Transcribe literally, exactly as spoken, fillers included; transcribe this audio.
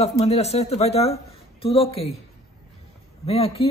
Da maneira certa vai dar tudo ok. Vem aqui.